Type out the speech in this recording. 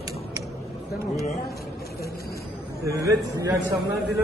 Buyurun. Evet, iyi akşamlar diliyorum.